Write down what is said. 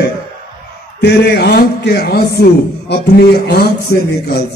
तेरे आंख के आंसू अपनी आंख से निकाल।